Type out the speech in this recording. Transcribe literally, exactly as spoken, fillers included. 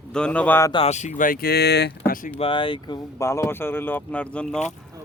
ধন্যবাদ আশিক ভাইকে। আশিক ভাই, খুব ভালোবাসা রইল আপনার জন্য।